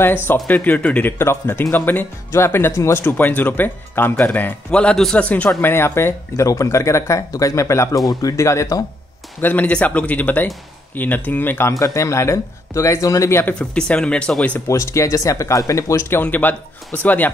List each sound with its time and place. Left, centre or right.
0.0 s speech: left; by 5.2 s centre
5.2 s speech: centre
5.6 s speech: left
9.4 s speech: left
11.8 s speech: left
13.6 s speech: centre
14.7 s speech: left
16.2 s speech: left